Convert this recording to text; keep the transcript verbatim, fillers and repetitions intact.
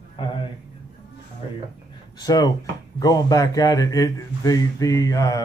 Hi. How are you? So going back at it, it the the uh,